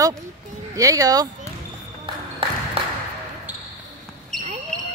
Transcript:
Oh, there you go.